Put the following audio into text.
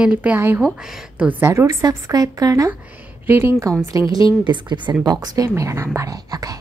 पे आए हो तो ज़रूर सब्सक्राइब करना। Reading, counselling, healing, description box पे मेरा नंबर है। ओके।